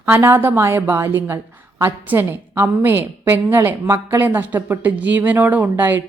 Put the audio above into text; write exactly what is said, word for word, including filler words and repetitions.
അനാഥമായ ബാല്യങ്ങൾ, അച്ഛനെ, അമ്മയെ, പെങ്ങളെ, മക്കളെ നഷ്ടപ്പെട്ട് ജീവനോടെ ഉണ്ടായിട്ട്.